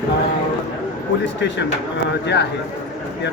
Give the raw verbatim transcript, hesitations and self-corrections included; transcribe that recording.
Police station अ, जे आहे.